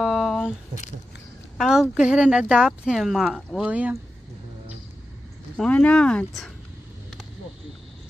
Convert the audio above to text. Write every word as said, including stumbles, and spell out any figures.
Oh, I'll go ahead and adopt him, uh, William. Why not?